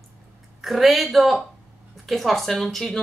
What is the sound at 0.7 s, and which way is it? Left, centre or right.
A woman's voice, centre.